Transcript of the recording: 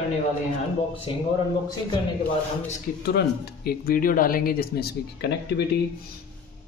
करने वाले हैं अनबॉक्सिंग, और अनबॉक्सिंग करने के बाद हम इसकी तुरंत एक वीडियो डालेंगे जिसमें इसकी कनेक्टिविटी।